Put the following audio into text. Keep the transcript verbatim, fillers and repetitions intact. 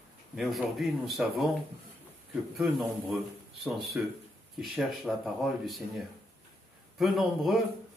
Mais aujourd'hui, nous savons que peu nombreux sont ceux qui cherchent la parole du Seigneur. Peu nombreux.